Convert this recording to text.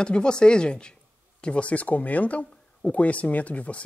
De vocês, gente. Que vocês comentam, o conhecimento de vocês.